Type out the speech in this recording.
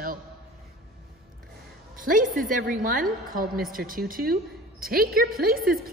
Places, everyone, called Mr. Tutu. Take your places,